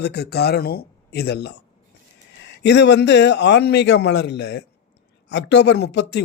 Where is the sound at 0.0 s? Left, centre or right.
Left.